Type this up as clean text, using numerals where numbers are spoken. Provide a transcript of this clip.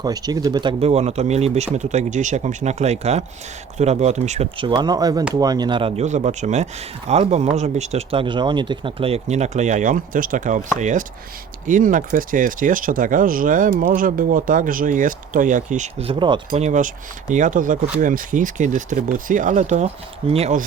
Jakości. Gdyby tak było, no to mielibyśmy tutaj gdzieś jakąś naklejkę, która by o tym świadczyła, no ewentualnie na radiu, zobaczymy. Albo może być też tak, że oni tych naklejek nie naklejają, też taka opcja jest. Inna kwestia jest jeszcze taka, że może było tak, że jest to jakiś zwrot, ponieważ ja to zakupiłem z chińskiej dystrybucji, ale to nie